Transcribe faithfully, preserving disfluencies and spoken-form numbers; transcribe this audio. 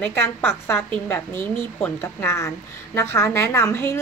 ในการปักซาตินแบบนี้มีผลกับงานนะคะ แนะนำให้